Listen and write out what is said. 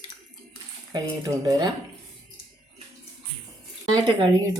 കഴുകിയിട്ട് കൊണ്ടുവരാം. നന്നായിട്ട് കഴുകിയിട്ട്.